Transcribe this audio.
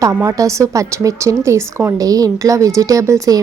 Tomatoes, పచ్చిమిర్చిని తీసుకోండి. ఇంట్లో వెజిటేబుల్స్.